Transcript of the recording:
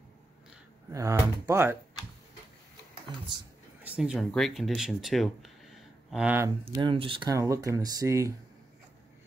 But these things are in great condition too. Then I'm just kind of looking to see.